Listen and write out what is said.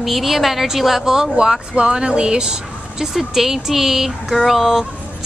Medium energy level, walks well on a leash. Just a dainty girl.